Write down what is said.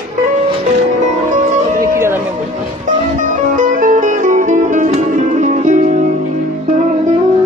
Voy a tener que ir a darme vuelta.